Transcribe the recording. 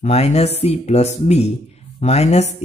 Minus c plus b minus.